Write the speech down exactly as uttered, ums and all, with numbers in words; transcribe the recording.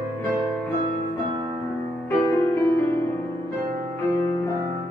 (no speech)